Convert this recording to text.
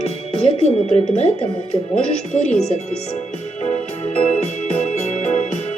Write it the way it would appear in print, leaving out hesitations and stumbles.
Якими предметами ти можеш порізатись?